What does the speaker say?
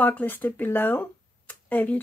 Listed below. If you'd